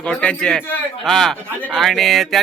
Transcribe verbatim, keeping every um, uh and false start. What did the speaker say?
गोट्यांचे. हा, आणि त्या.